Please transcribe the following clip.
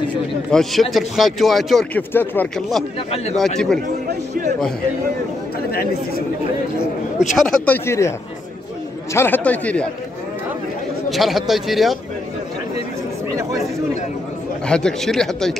شفت الفخاتو تور كفته تبارك الله. ما من وشحال حطيتي ليها؟ شحال حطيتي ليها؟ شحال حطيتي ليها؟ هذاك الشيء اللي حطيت.